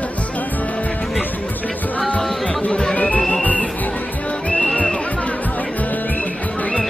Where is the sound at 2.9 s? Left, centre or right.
Left.